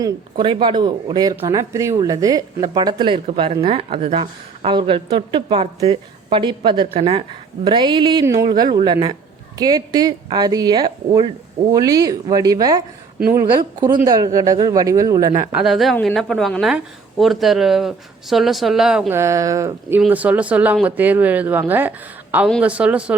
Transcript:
குறைபாடு உடையோருக்கான பிரிவு உள்ளது. அந்த படத்தில் இருக்குது பாருங்கள், அதுதான். அவர்கள் தொட்டு பார்த்து படிப்பதற்கென பிரெய்லி நூல்கள் உள்ளன. கேட்டு அறிய ஒலி வடிவ நூல்கள் குறுந்தகடுகள் வடிவில் உள்ளன. அதாவது அவங்க என்ன பண்ணுவாங்கன்னா, ஒருத்தர் சொல்ல சொல்ல அவங்க, இவங்க சொல்ல சொல்ல அவங்க தேர்வு எழுதுவாங்க. அவங்க சொல்ல சொல்ல.